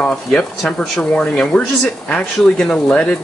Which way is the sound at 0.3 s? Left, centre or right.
Centre.